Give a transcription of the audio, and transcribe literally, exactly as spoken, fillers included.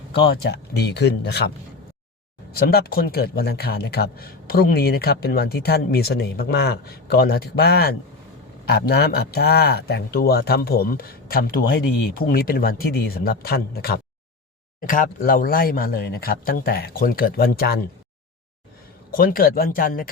ก็จะดีขึ้นนะครับ สำหรับคนเกิดวันอังคารนะครับ พรุ่งนี้นะครับเป็นวันที่ท่านมีเสน่ห์มากๆ ก่อนออกจากบ้าน อาบน้ำอาบท่าแต่งตัวทำผมทำตัวให้ดี พรุ่งนี้เป็นวันที่ดีสำหรับท่านนะครับ นะครับ เราไล่มาเลยนะครับ ตั้งแต่คนเกิดวันจันทร์ คนเกิดวันจันทร์นะ